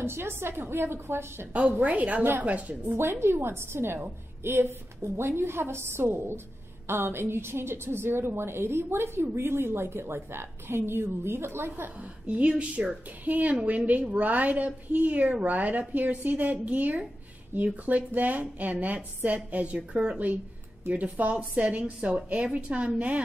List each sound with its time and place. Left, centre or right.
0.0 s a woman's voice: right
1.5 s a woman's voice: right
3.0 s a woman's voice: right
11.8 s a woman's voice: right